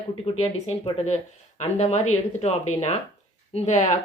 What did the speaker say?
குட்டி குட்டியாக டிசைன் போட்டது அந்த மாதிரி எடுத்துட்டோம் அப்படின்னா இந்த.